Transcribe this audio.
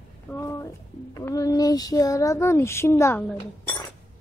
Bunun ne işe yaradığını şimdi anladım.